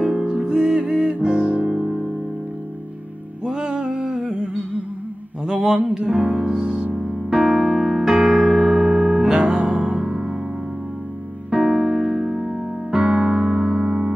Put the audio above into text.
Of this world are the wonders now.